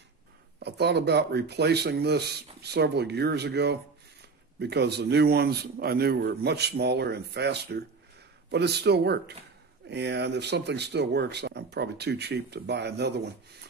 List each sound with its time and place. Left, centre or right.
0.6 s speech: right